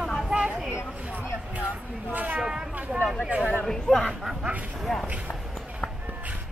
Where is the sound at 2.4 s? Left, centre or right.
Centre.